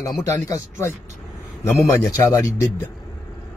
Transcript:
Nga mutandika strike nga mumanya kyabalidde dda.